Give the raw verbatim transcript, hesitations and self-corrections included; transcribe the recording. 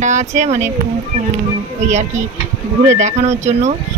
আছে, মানে ওই আর কি ঘুরে দেখানোর জন্য।